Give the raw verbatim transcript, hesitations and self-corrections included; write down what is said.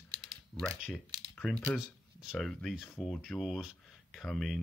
ratchet crimpers. So these four jaws come in.